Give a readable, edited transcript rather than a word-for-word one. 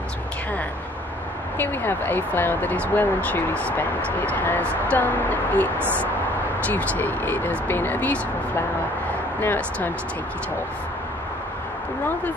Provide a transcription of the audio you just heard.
As we can. Here we have a flower that is well and truly spent. It has done its duty. It has been a beautiful flower. Now it's time to take it off. But rather